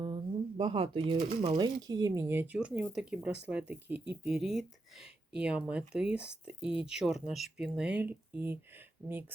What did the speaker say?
Ну, багато є, і маленькі є, мініатюрні отакі браслетики, і піріт, і аметист, і чорна шпінель, і мікс.